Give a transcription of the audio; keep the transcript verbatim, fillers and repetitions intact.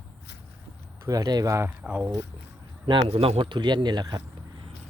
เพื่อได้ว่าเอา น้ำขึ้นมาหดทุเรียนนี่แหละครับ